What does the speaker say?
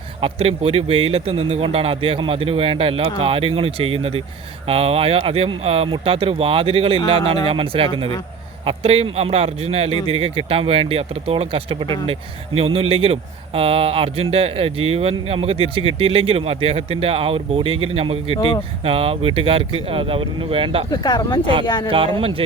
അത്രയും പൊരി വെയിലത്ത് നിന്നുകൊണ്ടാണ് അദ്ദേഹം അതിനു വേണ്ട എല്ലാ കാര്യങ്ങളും ചെയ്യുന്നത്. അദ്ദേഹം മുട്ടാത്തൊരു വാതിലുകളില്ല എന്നാണ് ഞാൻ മനസ്സിലാക്കുന്നത്. അത്രയും നമ്മുടെ അർജുനെ അല്ലെങ്കിൽ തിരികെ കിട്ടാൻ വേണ്ടി അത്രത്തോളം കഷ്ടപ്പെട്ടിട്ടുണ്ട്. ഇനി ഒന്നുമില്ലെങ്കിലും അർജുന്റെ ജീവൻ നമുക്ക് തിരിച്ച് കിട്ടിയില്ലെങ്കിലും അദ്ദേഹത്തിന്റെ ആ ഒരു ബോഡിയെങ്കിലും നമുക്ക് കിട്ടി. വീട്ടുകാർക്ക് അത് അവരിന് വേണ്ട കർമ്മം ചെയ്യാനുള്ള കർമ്മം.